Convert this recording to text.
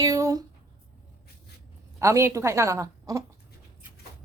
আমি একটু খাই। না না না।